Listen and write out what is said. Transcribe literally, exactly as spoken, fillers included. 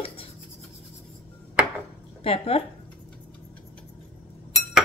Pepper.